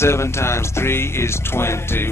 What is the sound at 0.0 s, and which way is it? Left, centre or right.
Speech, left.